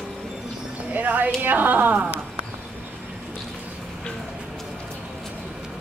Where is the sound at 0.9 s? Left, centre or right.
Right.